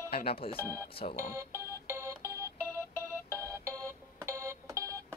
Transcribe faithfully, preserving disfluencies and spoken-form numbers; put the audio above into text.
I have not played this in so long.